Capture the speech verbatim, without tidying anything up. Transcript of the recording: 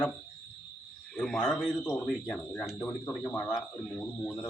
ഒരു മഴ പെയ്ത് തോർന്നിരിക്കുകയാണ്. ഒരു രണ്ട് മണിക്ക് തുടങ്ങിയ മഴ ഒരു മൂന്ന് മൂന്നര.